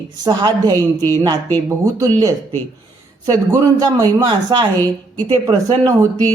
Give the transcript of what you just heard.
सहाध्यायींचे नाते बहुतुल्य असते. सद्गुरूंचा महिमा असा आहे की ते प्रसन्न होतील.